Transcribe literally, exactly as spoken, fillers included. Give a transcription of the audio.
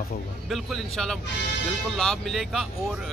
होगा? बिल्कुल इंशाल्लाह बिल्कुल लाभ मिलेगा और।